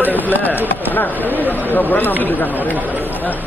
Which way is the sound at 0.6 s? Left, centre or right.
Left.